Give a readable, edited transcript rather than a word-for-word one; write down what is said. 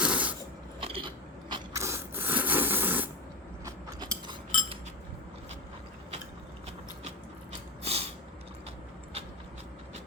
(no speech)